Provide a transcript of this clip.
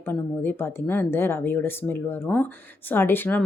பண்ணும்போதே பார்த்திங்கன்னா இந்த ரவையோட ஸ்மெல் வரும். ஸோ அடிஷ்னலாக.